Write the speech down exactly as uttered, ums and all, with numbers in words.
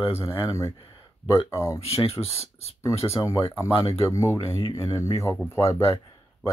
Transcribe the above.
As in the anime. But um, Shanks was pretty much said something like, "I'm not in a good mood," and he and then Mihawk replied back like,